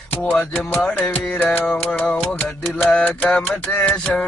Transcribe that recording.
او اج ماڑے ویرے آونا، او گڈی لے کے میں ٹیشن۔